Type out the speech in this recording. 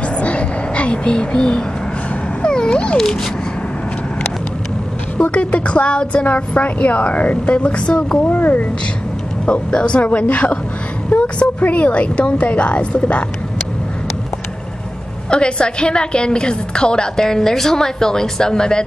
Hi, baby. Hi. Look at the clouds in our front yard. They look so gorge. Oh, that was our window. They look so pretty, like, don't they, guys? Look at that. Okay, so I came back in because it's cold out there and there's all my filming stuff in my bed.